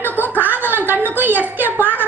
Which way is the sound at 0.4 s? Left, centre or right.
Right.